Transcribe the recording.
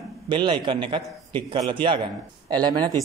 Bell icon එකත් click කරලා තියාගන්න. එළඹෙන.